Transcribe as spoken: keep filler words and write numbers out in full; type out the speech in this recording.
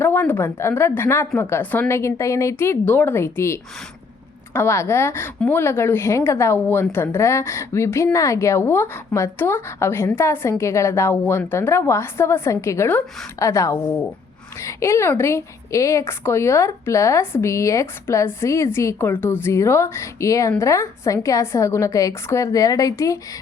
ಒಂದು ಬಂತು. ಅಂದ್ರೆ ಧನಾತ್ಮಕ, ಸೊನ್ನೆಗಿಂತ ಏನೈತಿ? ದೊಡ್ಡದೈತಿ. ಅವಾಗ ಮೂಲಗಳು ಹೆಂಗದಾವು ಅಂತಂದ್ರೆ ವಿಭಿನ್ನ ಆಗ್ಯಾವು ಮತ್ತು ಅವು ಎಂಥ ಸಂಖ್ಯೆಗಳದಾವು ಅಂತಂದ್ರೆ ವಾಸ್ತವ ಸಂಖ್ಯೆಗಳು ಅದಾವು. ಇಲ್ಲಿ ನೋಡ್ರಿ, a x square plus b x plus c is equal to zero. A ಅಂದ್ರೆ ಸಂಖ್ಯಾ ಸಹಗುಣಕ ಎಕ್ಸ್ ಸ್ಕ್ವೇರ್ದು ಎರಡು ಐತಿ.